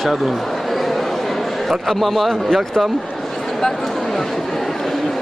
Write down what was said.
Siadłem. A mama, jak tam? Jestem bardzo dumna.